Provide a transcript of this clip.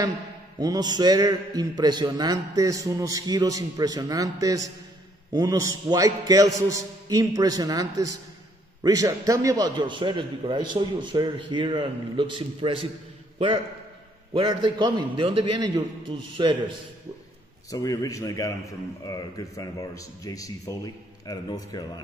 Unos suéteres impresionantes, unos giros impresionantes, unos white kelsos impresionantes. Richard, tell me about your sweaters because I saw your sweater here and it looks impressive. Where are they coming? ¿De dónde vienen tus sweaters? So we originally got them from a good friend of ours, J.C. Foley, out of North Carolina.